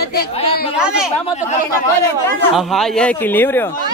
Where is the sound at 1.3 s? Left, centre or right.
Left.